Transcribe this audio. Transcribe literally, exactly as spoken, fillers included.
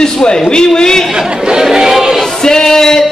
This way. Oui, oui. Set.